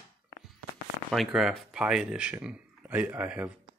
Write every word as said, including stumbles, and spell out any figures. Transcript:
Minecraft Pi Edition. I, I have